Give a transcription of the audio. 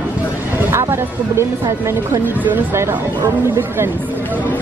Aber das Problem ist halt, meine Kondition ist leider auch irgendwie begrenzt.